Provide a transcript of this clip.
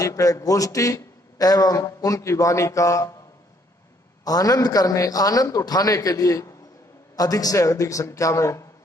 पे गोष्ठी एवं उनकी वाणी का आनंद उठाने के लिए अधिक से अधिक संख्या में।